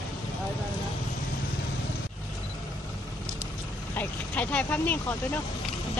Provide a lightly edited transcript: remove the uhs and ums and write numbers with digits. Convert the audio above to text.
ใครถ่ายภาพนิ่งขอด้วยเนาะ